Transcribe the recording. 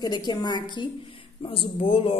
Querer queimar aqui, mas o bolo, ó.